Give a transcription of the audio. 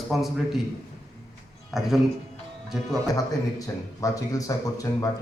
Responsibility একজন যেহেতু আপনি হাতে নিচ্ছেন বা চিকিৎসা করছেন বা।